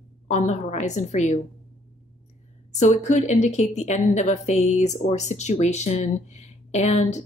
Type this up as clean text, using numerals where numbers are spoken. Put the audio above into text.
on the horizon for you. So it could indicate the end of a phase or situation, and